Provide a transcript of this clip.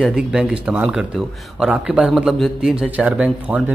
अधिक बैंक इस्तेमाल करते हो और आपके पास मतलब जो है 3 से 4 बैंक फ़ोन पे।